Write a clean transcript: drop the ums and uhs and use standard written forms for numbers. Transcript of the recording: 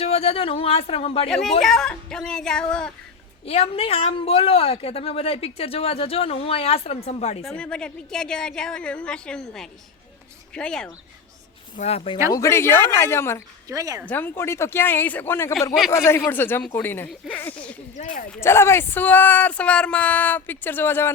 જોવા જજો ને હું આશ્રમ સંભાળી એવું બોલ. તમે જાઓ, તમે જાઓ. એમ નહીં, આમ બોલો કે તમે બધા પિક્ચર જોવા જજો ને હું અહીં આશ્રમ સંભાળીશ. તમે બધા પિક્ચર જોવા જાઓ ને હું આશ્રમ સંભાળીશ. જોઈ આવો. વાહ ભાઈ વાહ, ઉઘડી ગયો ને આજે અમારે. જોઈ આવો. જમકુડી તો ક્યાં હશે કોને ખબર, ગોતવા જવી પડશે જમકુડીને. જોઈ આવો. ચલો ભાઈ, સવાર સવારમાં પિક્ચર જોવા જવાના.